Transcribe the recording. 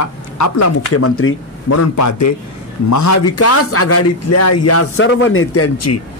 आपला मुख्यमंत्री म्हणून पाहते. महाविकास आघाडीतल्या या सर्व नेत्यांची.